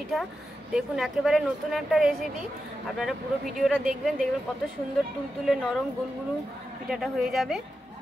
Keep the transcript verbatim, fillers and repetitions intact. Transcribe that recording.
পিঠা। দেখুন, একেবারে নতুন একটা রেসিপি। আপনারা পুরো ভিডিওটা দেখবেন, দেখবেন কত সুন্দর তুলতুলে নরম গুলগুলু পিঠাটা হয়ে যাবে।